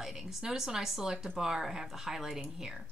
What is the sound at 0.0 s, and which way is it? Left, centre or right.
Speech, centre.